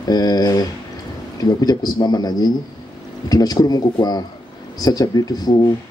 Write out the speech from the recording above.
Tumekuja kusimama na nyinyi. Tunashukuru Mungu kwa such a beautiful.